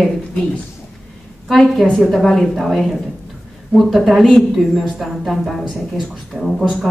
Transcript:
45. Kaikkea siltä väliltä on ehdotettu. Mutta tämä liittyy myös tähän tämänpäiväiseen keskusteluun, koska